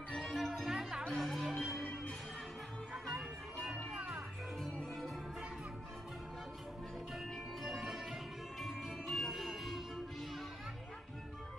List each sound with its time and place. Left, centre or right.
0.2 s music: centre
0.7 s music: centre
1.1 s music: centre
2.9 s music: centre
3.7 s music: centre
4.6 s music: centre
7.6 s music: centre